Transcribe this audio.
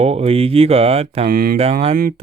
의기가 당당한.